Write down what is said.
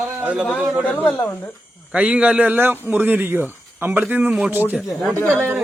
കൈയും കാലും എല്ലാം മുറിഞ്ഞിരിക്കുക. അമ്പലത്തിൽ നിന്ന് മോഷ്ടിച്ച.